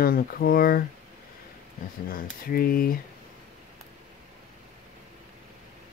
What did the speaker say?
On the core. Nothing on 3.